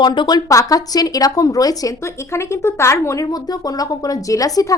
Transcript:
গন্ডগোল পাকাচ্ছেন, এরকম রয়েছেন, তো এখানে কিন্তু তার মনের মধ্যেও কোনো রকম কোনো জেলাসি।